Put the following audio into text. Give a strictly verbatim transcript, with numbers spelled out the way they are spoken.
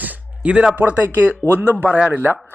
ഇതിനപ്പുറത്തേക്ക് ഒന്നും പറയാനില്ല.